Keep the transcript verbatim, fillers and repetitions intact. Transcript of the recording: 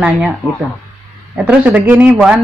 Nanya gitu. Ya, terus udah gini, Boan.